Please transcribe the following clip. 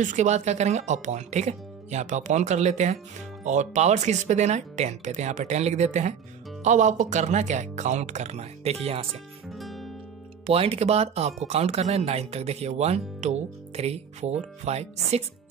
उसके बाद क्या करेंगे, अपॉन, ठीक है, यहाँ पे अपॉन कर लेते हैं और पावर्स किस पे देना है, 10 पे, तो यहाँ पे 10 लिख देते हैं। अब आपको करना क्या है, काउंट करना है। देखिए यहाँ से पॉइंट के बाद आपको काउंट करना है 9 तक। देखिए 1 2 3 4 5 6।